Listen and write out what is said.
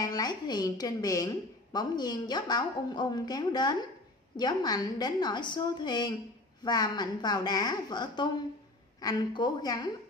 Đang lái thuyền trên biển, bỗng nhiên gió bão ung ung kéo đến. Gió mạnh đến nỗi xô thuyền và mạnh vào đá vỡ tung. Anh cố gắng.